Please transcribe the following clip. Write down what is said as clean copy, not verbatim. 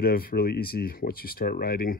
Really easy once you start riding.